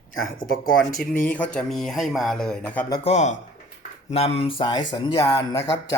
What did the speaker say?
อุปกรณ์ชิ้นนี้เขาจะมีให้มาเลยนะครับ แล้วก็ นำสายสัญญาณนะครับ